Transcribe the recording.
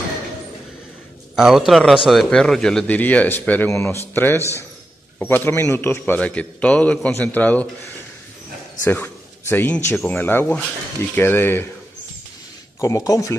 A otra raza de perros yo les diría esperen unos 3 o 4 minutos para que todo el concentrado se hinche con el agua y quede como confle.